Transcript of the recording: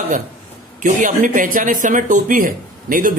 कर, क्योंकि अपनी पहचान इस समय टोपी है, नहीं तो।